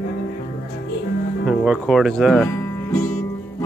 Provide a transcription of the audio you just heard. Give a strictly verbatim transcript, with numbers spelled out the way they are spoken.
And what chord is that?